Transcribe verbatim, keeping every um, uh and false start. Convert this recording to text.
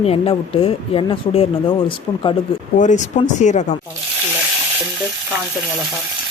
எண்ணெய் விட்டு எண்ணெய் சுடேறினதும் ஒரு ஸ்பூன் கடுகு, ஒரு ஸ்பூன் சீரகம், ரெண்டு காஞ்ச மிளகா.